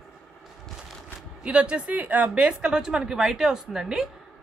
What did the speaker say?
ఇది వచ్చేసి base colour వచ్చి మనకి వైటే వస్తుందండి.